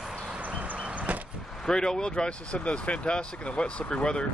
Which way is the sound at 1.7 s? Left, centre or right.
Centre.